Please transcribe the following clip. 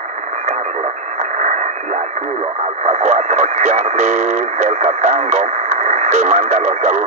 Carlos, la Kilo Alfa 4 Charlie Delta Tango te manda los saludos.